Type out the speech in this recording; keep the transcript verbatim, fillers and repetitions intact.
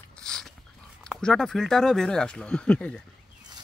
খোসাটা ফিল্টার হয়ে বেরোয় আসলো। এই যে।